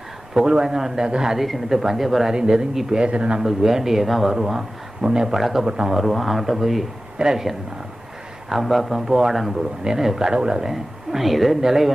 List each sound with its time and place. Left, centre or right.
0.3 s speech: centre
1.4 s a woman's voice: centre
2.3 s speech: centre
3.0 s speech: right
3.4 s speech: centre
5.3 s speech: centre
5.6 s speech: centre
6.0 s a woman's voice: centre
7.2 s speech: centre
8.4 s speech: centre; by 10.7 s right
10.7 s a woman's voice: centre